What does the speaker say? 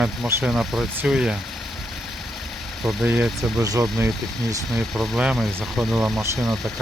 Машина працює, продається без жодної технічної проблеми. Заходила машина така.